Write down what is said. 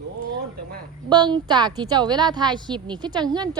โดนจังมา เบิ่งจากที่เจ้าเวลาถ่ายคลิปนี่คือจังเฮือน